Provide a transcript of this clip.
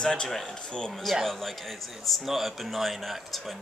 Exaggerated form as well. Like it's not a benign act when